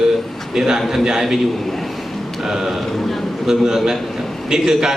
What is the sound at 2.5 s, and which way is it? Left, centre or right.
A man's voice, centre.